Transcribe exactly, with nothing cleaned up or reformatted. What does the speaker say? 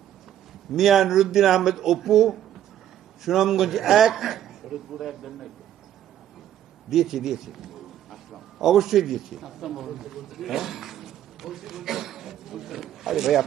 মিয়া নুরুদ্দিন আহমেদ অপু, সুনামগঞ্জ এক। দিয়েছি দিয়েছি অবশ্যই দিয়েছি। হ্যাঁ? আরে ভাই।